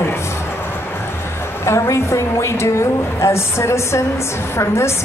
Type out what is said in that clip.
Everything we do as citizens from this